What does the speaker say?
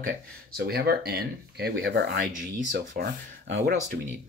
Okay, so we have our N, okay, we have our IG so far. What else do we need?